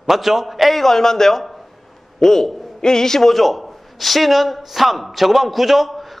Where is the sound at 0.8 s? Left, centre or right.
Centre.